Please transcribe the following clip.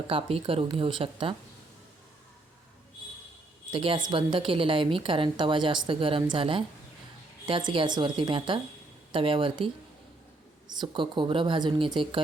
कापी करून घेऊ शकता. तर गॅस बंद केलेला आहे मी, कारण तवा जास्त गरम झाला आहे. त्याच गॅसवरती मी आता तव्यावरती सुकं खोबरं भाजून घ्यायचं.